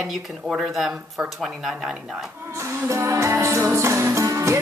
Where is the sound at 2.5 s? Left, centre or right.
Right.